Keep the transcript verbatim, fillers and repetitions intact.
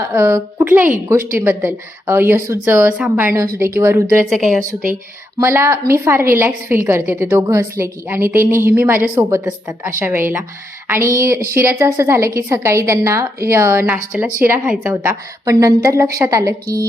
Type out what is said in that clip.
कुठल्याही गोष्टीबद्दल, यसूचं सांभाळणं असू दे किंवा रुद्राचं काही असू दे, मला मी फार रिलॅक्स फील करते ते दोघं असले की, आणि ते नेहमी माझ्यासोबत असतात अशा वेळेला. आणि शिऱ्याचं असं झालं की सकाळी त्यांना नाश्त्याला शिरा खायचा होता, पण नंतर लक्षात आलं की.